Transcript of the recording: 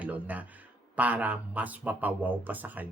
Na para mas mapawaw pa sa kanya.